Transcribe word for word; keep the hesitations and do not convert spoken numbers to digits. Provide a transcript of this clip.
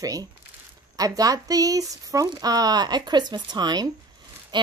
I've got these from uh, at Christmas time.